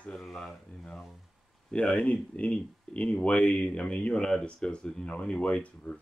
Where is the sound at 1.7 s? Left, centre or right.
Left.